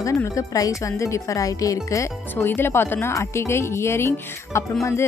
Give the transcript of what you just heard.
நம்மளுக்கு ப்ரைஸ் வந்து டிஃபர் ஆகிட்டே இருக்குது. ஸோ இதில் பார்த்தோன்னா அட்டிகை, இயரிங், அப்புறமா வந்து.